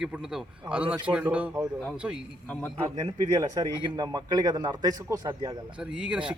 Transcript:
ಪುಟ್ಟಂತ ಅದನ್ನ ಹಚ್ಕೊಂಡು. ಸೊ ಅದ್ ನೆನಪಿದೆಯಲ್ಲ ಸರ್, ಈಗಿನ ನಮ್ಮ ಮಕ್ಕಳಿಗೆ ಅದನ್ನ ಅರ್ಥೈಸಕ್ಕೂ ಸಾಧ್ಯ ಆಗಲ್ಲ. ಸರ್, ಈಗಿನ.